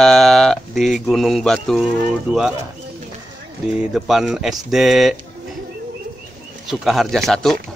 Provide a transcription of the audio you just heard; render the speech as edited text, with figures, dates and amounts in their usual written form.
Di Gunung Batu 2 di depan SD Sukaharja 1.